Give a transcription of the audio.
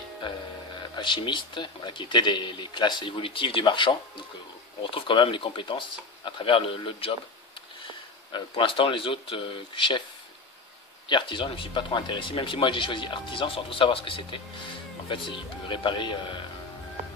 Alchimiste, voilà, qui étaient les classes évolutives des marchands. Donc on retrouve quand même les compétences à travers le job. Pour l'instant, les autres, chefs et artisans, je ne me suis pas trop intéressé, même si moi j'ai choisi artisan sans trop savoir ce que c'était. En fait, il peut réparer.